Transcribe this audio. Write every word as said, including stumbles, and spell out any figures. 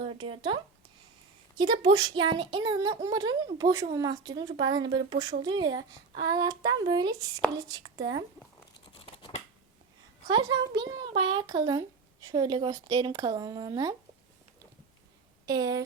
Diyordum. Ya da boş, yani en azından umarım boş olmaz diyordum. Çünkü bazen hani böyle boş oluyor ya. Allah'tan böyle çizgili çıktı. Arkadaşlar, benim bayağı kalın. Şöyle göstereyim kalınlığını. Ee,